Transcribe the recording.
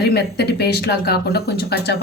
మరి మెత్తటి పేస్ట్ లాగా కాకుండా కొంచెం కచ్చా.